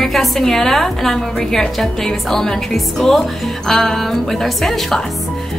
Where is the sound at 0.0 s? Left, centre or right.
Centre.